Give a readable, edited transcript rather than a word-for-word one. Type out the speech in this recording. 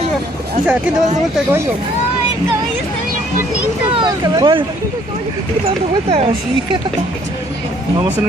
Hija, ¿quién te va dando vuelta el caballo? Ay, el caballo está bien bonito. ¿Cuál? El caballo que está dando vuelta. Oh, sí. Vamos en